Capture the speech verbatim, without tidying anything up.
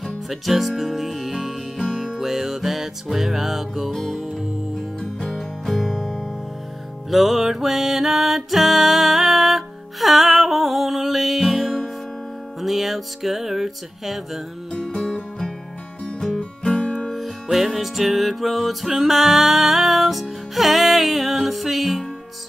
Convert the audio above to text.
If I just believe, well, that's where I'll go. Lord, when I die, I wanna live on the outskirts of heaven, where there's dirt roads for miles, hay in the fields.